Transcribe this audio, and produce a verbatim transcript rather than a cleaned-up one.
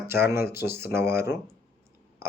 Channel చూస్తున్న వారు.